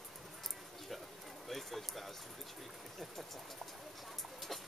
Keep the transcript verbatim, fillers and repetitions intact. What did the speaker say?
Yeah, both goes fast through the trees.